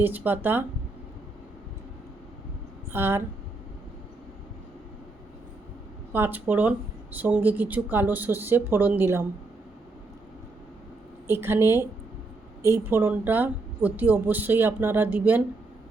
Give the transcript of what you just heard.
তেজপাতা আর পাঁচ ফোড়ন, সঙ্গে কিছু কালো সর্ষে ফোড়ন দিলাম। এখানে এই ফোড়নটা অতি অবশ্যই আপনারা দিবেন।